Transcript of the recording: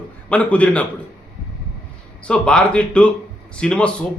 మనకు కుదిరినప్పుడు. So Bharati 2 cinema super.